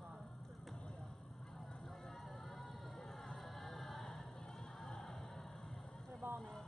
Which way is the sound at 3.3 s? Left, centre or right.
Centre.